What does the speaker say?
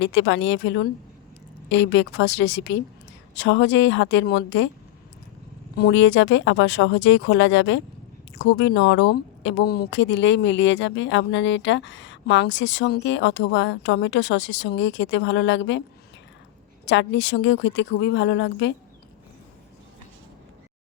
বাড়িতে বানিয়ে ফেলুন এই ব্রেকফাস্ট রেসিপি। সহজেই হাতের মধ্যে মুড়িয়ে যাবে, আবার সহজেই খোলা যাবে। খুবই নরম এবং মুখে দিলেই মিলিয়ে যাবে। আপনার এটা মাংসের সঙ্গে অথবা টমেটো সসের সঙ্গে খেতে ভালো লাগবে, চাটনির সঙ্গেও খেতে খুবই ভালো লাগবে।